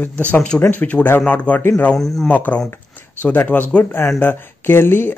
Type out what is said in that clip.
Some students which would have not got in mock round. So that was good. And KLE.